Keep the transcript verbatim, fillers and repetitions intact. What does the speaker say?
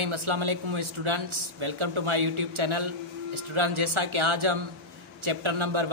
अस्सलाम वालेकुम students, welcome to my YouTube channel. Student, जैसा कि आज हम चैप्टर नंबर।